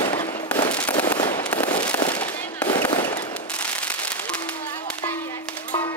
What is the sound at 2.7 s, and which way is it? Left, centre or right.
Fireworks, centre.